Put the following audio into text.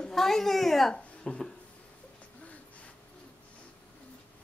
Hi there.